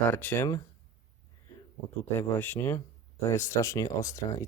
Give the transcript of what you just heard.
Tarciem. O tutaj właśnie. To jest strasznie ostra i